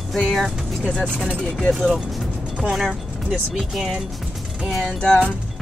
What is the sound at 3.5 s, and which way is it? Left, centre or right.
Speech, centre.